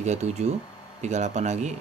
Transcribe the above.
37, 38 lagi.